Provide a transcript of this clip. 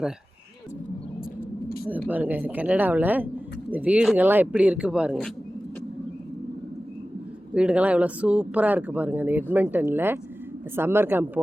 அதை பாருங்கள், கனடாவில் இந்த வீடுங்கள்லாம் எப்படி இருக்குது பாருங்கள். வீடுங்கள்லாம் எவ்வளோ சூப்பராக இருக்குது பாருங்கள். இந்த எட்மண்டனில் சம்மர் கேம்ப்.